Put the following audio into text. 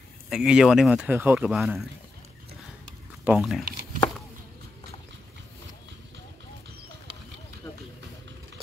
គេយកនេះមកធ្វើហូតក៏បានដែរកំប៉ុងនេះ។